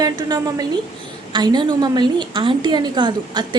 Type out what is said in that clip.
అంటున్నావు మమ్మల్ని? అయినా నువ్వు మమ్మల్ని ఆంటీ అని కాదు అత్తయ్య.